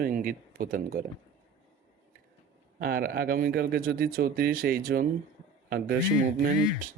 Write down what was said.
ইঙ্গিত প্রদান করে। আর আগামীকালকে যদি 34 এই জোন আগ্রাসী মুভমেন্ট।